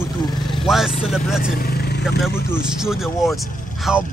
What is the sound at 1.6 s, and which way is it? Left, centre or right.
Vehicle, left.